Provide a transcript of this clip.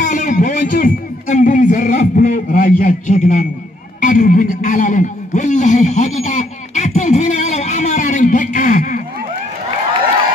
ያለው በወንጭፍ እምቡም ዘራፍ ብሎ ራያ ጀግና ነው። አድርጉኝ አላለም። ወላሂ ሐቂቃ አትንኩኝ ነው ያለው። አማራ ነኝ በቃ።